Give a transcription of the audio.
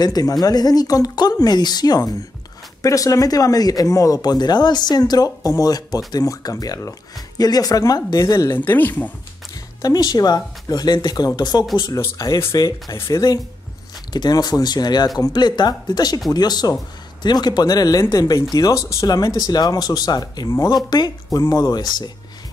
Lentes manuales de Nikon con medición, pero solamente va a medir en modo ponderado al centro o modo spot, tenemos que cambiarlo. Y el diafragma desde el lente mismo. También lleva los lentes con autofocus, los AF, AFD, que tenemos funcionalidad completa. Detalle curioso, tenemos que poner el lente en 22 solamente si la vamos a usar en modo P o en modo S.